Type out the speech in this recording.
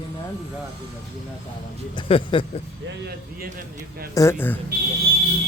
ယက်နမ်လူသားဖြစ်တယ်ဗီယက်နမ်စာပါရေး Yeah, Vietnam, you can read the Vietnam.